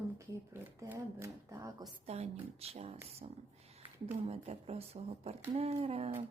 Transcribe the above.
Думки про тебе, так, останнім часом. Думайте про свого партнера.